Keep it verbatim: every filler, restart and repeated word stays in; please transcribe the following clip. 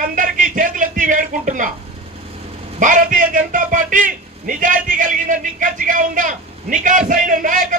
అందరికీ చేతులెత్తి వేడుకుంటున్నా. భారతీయ జనతా పార్టీ నిజాయితీ కలిగిన, నిక్కచ్చిగా ఉన్న, నికార్సైన నాయకత్వం.